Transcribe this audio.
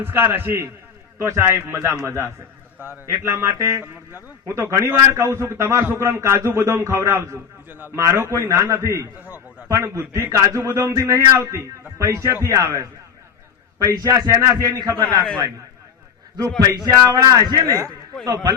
સંસ્કાર હશે તો સાહેબ મજા મજા છે. એટલા માટે હું તો ઘણી વાર કહું છું કે તમારા છોકરાને કાજુ બદામ ખવડાવજો, મારો કોઈ ના નથી, પણ બુદ્ધિ કાજુ બદામથી નહીં આવતી, પૈસાથી આવે છે. પૈસા શેના છે એની ખબર રાખવાની. જો પૈસા આવડા હશે ને તો ભલે.